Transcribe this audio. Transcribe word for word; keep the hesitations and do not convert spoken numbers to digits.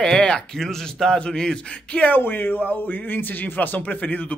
E aqui nos Estados Unidos, que é o, o índice de inflação preferido do